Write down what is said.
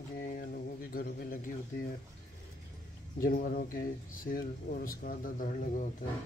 के या लोगों के घरों पे लगी होती है, जानवरों के सिर और उसका आधा धड़ लगा होता है।